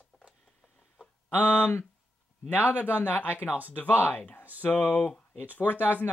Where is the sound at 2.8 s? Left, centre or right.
Left.